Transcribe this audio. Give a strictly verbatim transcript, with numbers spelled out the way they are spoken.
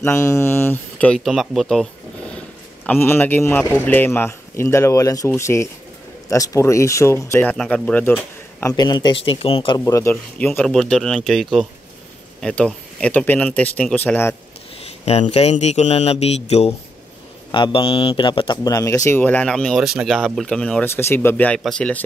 Ng Choi tumakbo to. Ang naging mga problema, yung dalawa walang susi, tapos puro issue sa lahat ng karburador. Ang pinantesting kong karburador, yung karburador ng Choi ko. Ito, ito pinantesting ko sa lahat. Yan, kaya hindi ko na na-video habang pinapatakbo namin kasi wala na kaming oras, naghahabol kami ng oras kasi babiyahe pa sila sa